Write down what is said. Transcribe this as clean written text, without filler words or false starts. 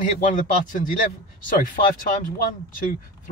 Hit one of the buttons 5 times. 1, 2,